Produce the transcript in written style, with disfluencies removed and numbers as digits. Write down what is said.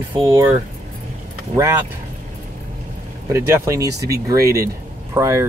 For wrap, but it definitely needs to be graded prior